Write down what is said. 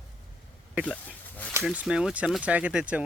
ఇట్లా ఫ్రెండ్స్ మేము చిన్న చాకి తెచ్చాము.